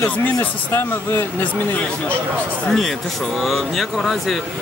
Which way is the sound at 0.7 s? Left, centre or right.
Left.